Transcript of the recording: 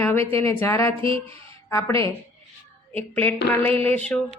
હવે તેને ઝારાથી આપણે એક પ્લેટમાં લઈ લઈશું.